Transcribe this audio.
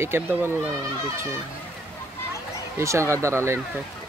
Ik heb dat wel een beetje. Deze gaat daar alleen vechten.